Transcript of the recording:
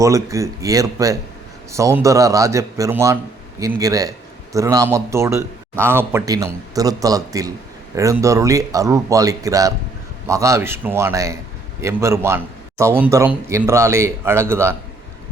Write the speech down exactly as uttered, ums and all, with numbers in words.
புகழுக்கு ஏற்ப சௌந்தர ராஜ பெருமான் என்கிற திருநாமத்தோடு நாகப்பட்டினம் திருத்தலத்தில் எழுந்தருளி அருள் பாலிக்கிறார் மகாவிஷ்ணுவான எம்பெருமான். சவுந்தரம் என்றாலே அழகுதான்.